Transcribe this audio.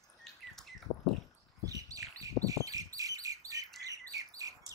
(no speech)